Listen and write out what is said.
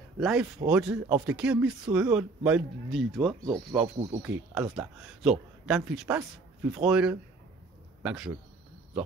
Live heute auf der Kirmes zu hören, mein Lied, wa? So, pass mal auf, gut, okay, alles klar. So, dann viel Spaß, viel Freude. Dankeschön. So.